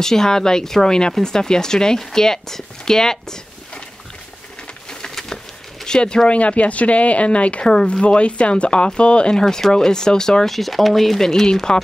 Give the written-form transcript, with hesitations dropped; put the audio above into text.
She had like throwing up and stuff yesterday. Get. She had throwing up yesterday and like her voice sounds awful and her throat is so sore. She's only been eating pop.